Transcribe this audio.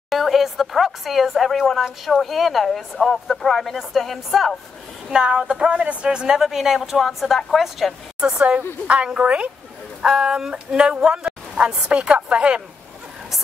Who is the proxy, as everyone I'm sure here knows, of the Prime Minister himself. Now, the Prime Minister has never been able to answer that question. So angry, no wonder, and speak up for him.